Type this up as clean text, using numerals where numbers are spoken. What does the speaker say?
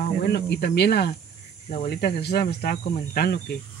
Ah, bueno, y también la abuelita Jesús me estaba comentando que